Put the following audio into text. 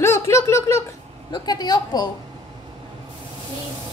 Look, look, look, look. Look at the Oppo.